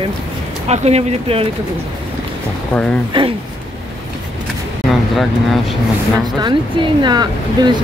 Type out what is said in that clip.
Ako ne bude prevelika gužva. Tako je. Nas, dragi naši, na Na stanici, bili smo.